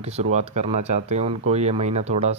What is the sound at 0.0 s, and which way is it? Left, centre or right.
Speech, centre.